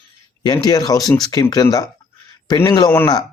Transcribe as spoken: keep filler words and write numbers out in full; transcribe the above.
NTR housing scheme క్రింద పెండింగ్లో ఉన్న.